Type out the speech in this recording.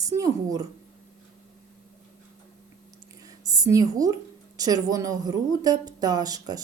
Снігур. Снігур – червоногруда пташка.